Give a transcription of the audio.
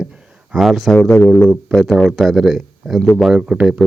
6,700 ರೂಪಾಯಿ ತಗೊಳ್ತಾ ಇದ್ದಾರೆ ಎಂದು ಬಾಗಲಕೋಟೆ.